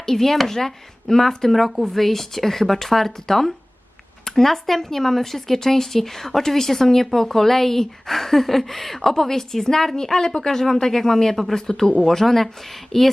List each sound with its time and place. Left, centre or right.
0.0 s speech: centre